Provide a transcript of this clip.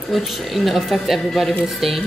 Which affects everybody who's staying.